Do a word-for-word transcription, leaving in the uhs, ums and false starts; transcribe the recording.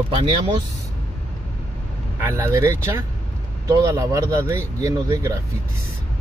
Paneamos a la derecha toda la barda de lleno de grafitis.